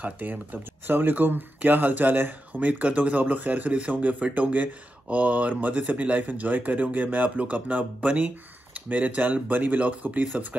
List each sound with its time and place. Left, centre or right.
0.0 s speech: right